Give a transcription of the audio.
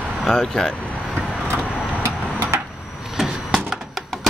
Okay.